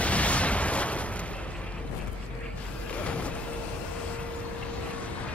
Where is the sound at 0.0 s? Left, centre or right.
Left.